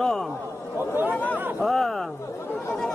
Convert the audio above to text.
No.